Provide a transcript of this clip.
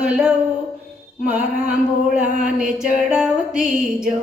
લઉં, મારા ભોળાને ચડાવતી જઉં.